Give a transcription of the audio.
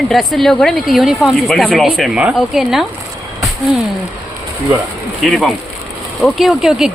డ్రెస్సుల్లో కూడా మీకు యూనిఫామ్స్ ఈ bundles లో వస్తాయమ్మా. ఓకేనా? ఇదిగోరా uniform. Okay.